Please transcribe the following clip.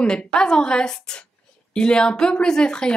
N'est pas en reste. Il est un peu plus effrayant.